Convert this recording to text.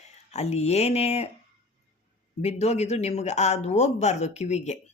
ಅಲ್ಲಿ ಏನೇ ಬಿದ್ದೋಗಿದ್ರು ನಿಮ್ಗೆ ಅದು ಹೋಗ್ಬಾರ್ದು ಕಿವಿಗೆ.